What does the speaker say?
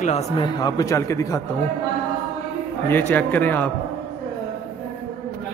Class में आपको चल के दिखाता हूँ, ये चेक करें आप।